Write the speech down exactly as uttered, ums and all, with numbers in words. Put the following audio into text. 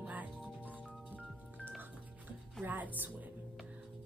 Rad, Rad Swim.